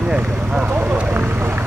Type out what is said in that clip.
やけどな。